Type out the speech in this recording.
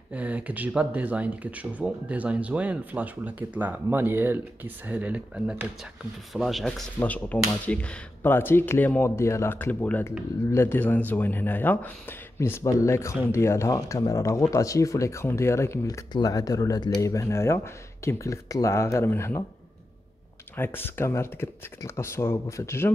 كتجي بهاد ال design اللي كتشوفوا، design زوين. الفلاش ولا كيطلع manuel، كيسهل عليك بانك تتحكم في الفلاش عكس flash automatique، pratique. Les modes ديالها قلب ولا design زوين هنايا. بالنسبة l'écran ديالها، كاميرا راه rotative، و l'écran ديالها كيمكن لك تطلعها، داروا لهاد اللعيبة هنايا، كيمكن لك تطلعها غير من هنا، عكس كاميرا كتلقى الصعوبة في الجنب.